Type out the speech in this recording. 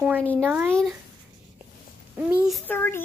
29. Me 30.